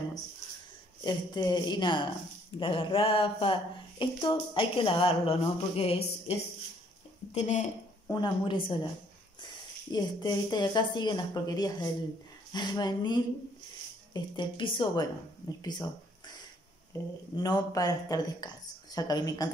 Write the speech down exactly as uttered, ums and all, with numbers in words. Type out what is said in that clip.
Este, y nada, la garrafa. Esto hay que lavarlo, ¿no? Porque es, es, tiene una mugre sola. Y este, viste, y acá siguen las porquerías del albañil. Este, el piso, bueno, el piso eh, no para estar descalzo, ya que a mí me encanta.